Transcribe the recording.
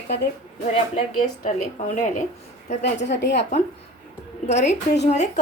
एखादे घरी आपल्या गेस्ट आले, पाहुणे आले, तर त्यांच्यासाठी आपण घरी फ्रीजमध्ये.